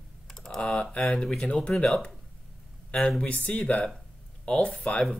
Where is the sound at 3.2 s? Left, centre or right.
Left.